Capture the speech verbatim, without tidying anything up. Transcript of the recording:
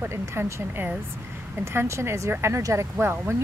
What intention is. Intention is your energetic will. When you